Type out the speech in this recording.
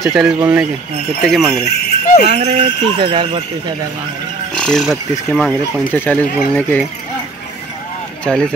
45 बोलने के। कितने के मांग रहे? मांग रहे 30,000, 32,000 मांग रहे। 30-32 के मांग रहे, 45 बोलने के, 40।